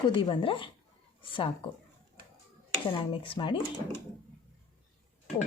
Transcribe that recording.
ಕುದಿ ಬಂದರೆ ಸಾಕು. ಚೆನ್ನಾಗಿ ಮಿಕ್ಸ್ ಮಾಡಿ.